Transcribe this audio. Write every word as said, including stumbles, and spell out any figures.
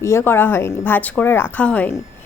ইয়ে করা হয়নি, ভাঁজ করে রাখা হয়নি।